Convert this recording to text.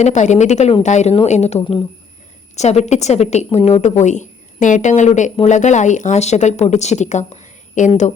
പരിമിതികളുണ്ടായിരുന്നു എന്ന് തോന്നുന്നു. ചവിട്ടിച്ചവിട്ടി മുന്നോട്ടു പോയി. നേട്ടങ്ങളുടെ മുളകളായി ആശകൾ പൊടിച്ചിരിക്കാം. എന്തോ.